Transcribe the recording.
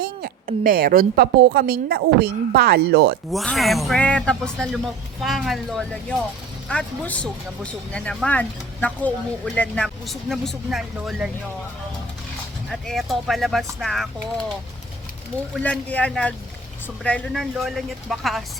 Meron pa po kaming nauwing balot. Wow! Siyempre, tapos na lumapang ang lola nyo. At busog na busog na naman. Naku, umuulan na. Busog na busog na ang lola nyo. At eto, palabas na ako. Umuulan kaya nag sombrero ng lola nyo at baka.